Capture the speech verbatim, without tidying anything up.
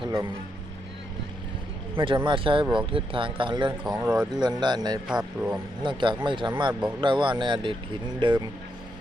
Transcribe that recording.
ถล่ม ไม่สามารถใช้บอกทิศทางการเลื่อนของรอยเลื่อนได้ในภาพรวม เนื่องจากไม่สามารถบอกได้ว่าในอดีตหินเดิม